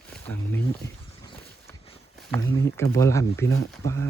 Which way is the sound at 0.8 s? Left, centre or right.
Centre.